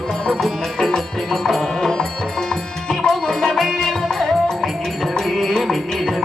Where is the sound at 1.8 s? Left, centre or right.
Left.